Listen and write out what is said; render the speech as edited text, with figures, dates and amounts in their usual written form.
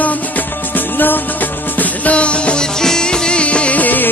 نوم نوم وجيني.